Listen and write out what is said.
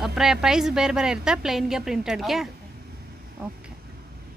Price ಬೇರೆ ಬೇರೆ ಇರುತ್ತೆ ಪ್ಲೈನ್ಗೆ, ಪ್ರಿಂಟೆಡ್ಗೆ. ಓಕೆ.